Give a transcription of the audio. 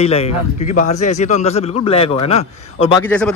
लगेगा, क्योंकि बाहर से ऐसी है तो अंदर से बिल्कुल ब्लैक हो, है ना। और बाकी जैसे।